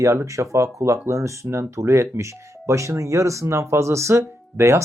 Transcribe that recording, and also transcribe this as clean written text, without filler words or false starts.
İhtiyarlık şafağı kulaklarının üstünden tulu etmiş. Başının yarısından fazlası beyaz.